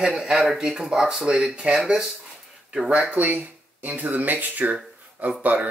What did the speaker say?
Ahead and add our decarboxylated cannabis directly into the mixture of butter.